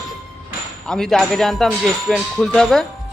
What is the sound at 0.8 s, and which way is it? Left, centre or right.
Speech, centre.